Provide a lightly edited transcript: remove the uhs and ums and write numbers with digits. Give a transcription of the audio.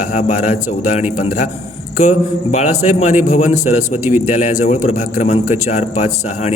10, 12, 14 आणि 15. क बाळासाहेब माने भवन, सरस्वती विद्यालयाजवळ, प्रभाग क्रमांक 4, 5, 6 आणि.